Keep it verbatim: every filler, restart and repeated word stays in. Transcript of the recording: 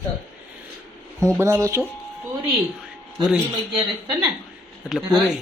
હું બનાવે છું? પૂરી. પૂરી. અગિયારસ છે ને. એટલે પૂરી.